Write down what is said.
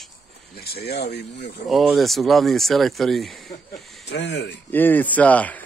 Nek se javi Mujo Hrvač. Ovde su glavni selektori. Treneri. Ivica.